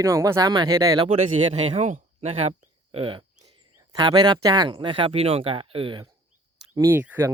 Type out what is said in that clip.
พี่น้องบ่สามารถเฮ็ดได้แล้วผู้ใดสิเฮ็ดให้เฮานะครับ ถ้าไปรับจ้างนะครับ พี่น้องก็มีเครื่อง